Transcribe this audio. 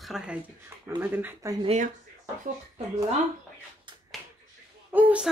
أخرى هذه. المهم غادي نحطها هنايا فوق الطبلة.